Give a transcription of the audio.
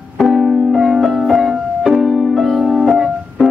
(no speech)